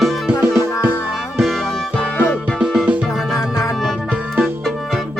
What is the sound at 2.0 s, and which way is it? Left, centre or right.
Music, centre.